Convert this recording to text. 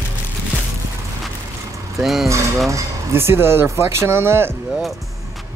Dang, bro. You see the reflection on that? Yep.